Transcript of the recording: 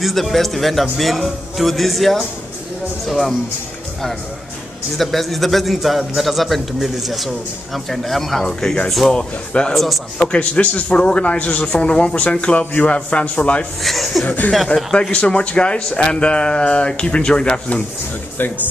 This is the best event I've been to this year. So I don't know. This is the best. It's the best thing that has happened to me this year. So I'm happy. Okay, guys. Well, it's awesome. Okay, so this is for the organizers from the 1% Club. You have fans for life. Thank you so much, guys, and keep enjoying the afternoon. Okay, thanks.